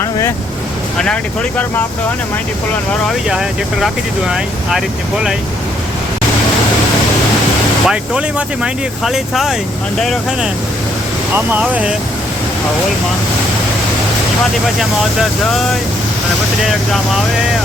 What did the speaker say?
હે. અને આગળ થોડીક વારમાં આપણો હે ને માંડી ખોલવાનો વારો આવી જાય. ટ્રેક્ટર રાખી દીધું અહીં, આ રીતની ખોલાય ભાઈ. ટોલીમાંથી માંડી ખાલી થાય અને ડાયરેક્ટ છે ને આમાં આવે છે આ હોલમાં. એમાંથી પછી આમાં અધર થઈ અને પછી ડાયરેક્ટ આમાં આવે.